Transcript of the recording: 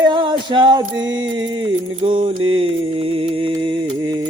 আসা দিন গুলি।